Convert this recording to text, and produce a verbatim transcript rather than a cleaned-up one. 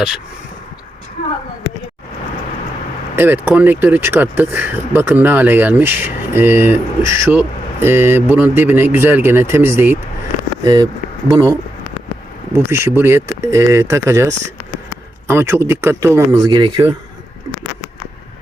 Evet, konnektörü çıkarttık. Bakın ne hale gelmiş. Ee, şu e, bunun dibine güzel gene temizleyip e, bunu bu fişi buraya e, takacağız. Ama çok dikkatli olmamız gerekiyor.